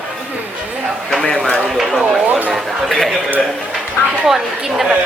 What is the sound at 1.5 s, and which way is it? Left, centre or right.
Speech, centre.